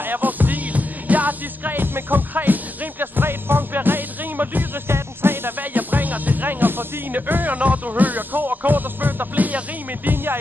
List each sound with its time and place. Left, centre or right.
0.0 s music: right
4.8 s music: right
10.0 s speech: right